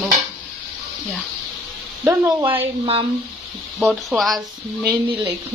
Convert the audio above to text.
Yeah, don't know why mom bought for us many, like.